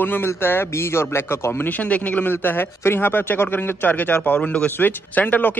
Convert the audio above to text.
में मिलता है, बीज और ब्लैक का कॉम्बिनेशन देखने के लिए मिलता है। फिर यहाँ पे आप चेकआउट करेंगे तो 4 के 4 पावर विंडो के switch, centre locking.